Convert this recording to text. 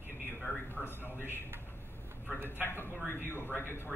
Can be a very personal issue. For the technical review of regulatory